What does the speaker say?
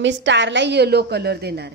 मी स्टारला yellow colour देणार.